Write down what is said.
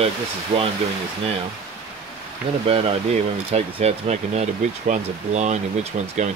This is why I'm doing this now. Not a bad idea when we take this out to make a note of which ones are blind and which ones go.